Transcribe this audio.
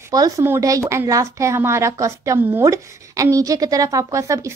Pulse mode है and last है हमारा custom mode. And नीचे की तरफ आपका सब।